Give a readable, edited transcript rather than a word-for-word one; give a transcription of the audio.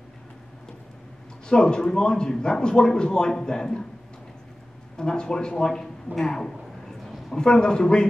So, to remind you, that was what it was like then, and that's what it's like now. I'm afraid I'm going to have to read